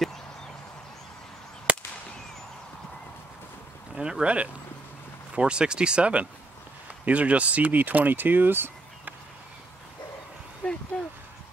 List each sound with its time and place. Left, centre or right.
1.7 s fireworks: right
4.0 s speech: right
10.9 s speech: left